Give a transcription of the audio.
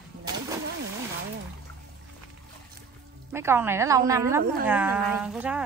Để nó. Mấy con này nó lâu năm lắm à, cô Sáu.